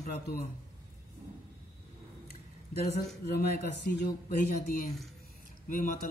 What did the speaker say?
प्राप्त होगा। दरअसल रमा एकादशी जो कही जाती है वे माता।